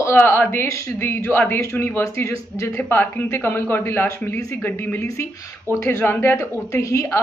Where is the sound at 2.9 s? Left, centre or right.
Left.